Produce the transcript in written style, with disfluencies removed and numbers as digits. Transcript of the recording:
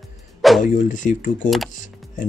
Now you will receive two codes and